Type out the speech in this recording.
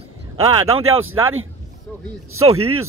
Ah, da onde é a cidade? Sorriso. Sorriso.